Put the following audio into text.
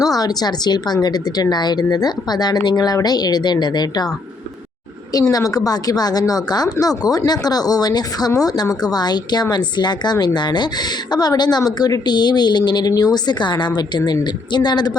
ആ ഒരു ചർച്ചയിൽ പങ്കെടുത്തിട്ടുണ്ടായിരുന്നത്. അപ്പോൾ അതാണ് നിങ്ങളവിടെ എഴുതേണ്ടത് കേട്ടോ. ഇനി നമുക്ക് ബാക്കി ഭാഗം നോക്കാം. നോക്കൂ, നഖ്റഉ വനഫ്ഹമു, നമുക്ക് വായിക്കാം മനസ്സിലാക്കാം എന്നാണ്. അപ്പോൾ അവിടെ നമുക്കൊരു TV-യിൽ ഇങ്ങനെ ഒരു ന്യൂസ് കാണാൻ പറ്റുന്നുണ്ട്. എന്താണത്?